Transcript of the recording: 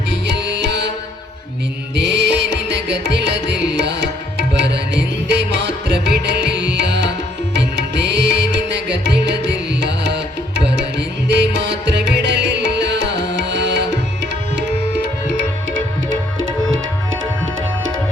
ಎಲ್ಲ ನಿಂದೇ ನಿನಗ ತಿಳದಿಲ್ಲ, ಪರನಿಂದೆ ಮಾತ್ರ ಬಿಡಲಿಲ್ಲ. ನಿಂದೇ ನಿನಗ ತಿಳದಿಲ್ಲ, ಪರನಿಂದೆ ಮಾತ್ರ ಬಿಡಲಿಲ್ಲ.